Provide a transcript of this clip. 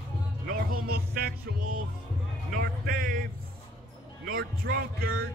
Nor homosexuals, nor thieves, nor drunkards.